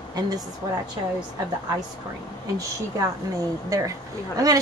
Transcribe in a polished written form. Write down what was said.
And this is what I chose of the ice cream. And she got me there. I'm going to